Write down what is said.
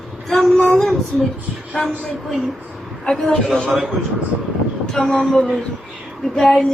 Sen bunu alır mısın? Ben bunları koyayım. Arkadaşlar Kenarlara koyacağız. Tamam babacığım. Biberli.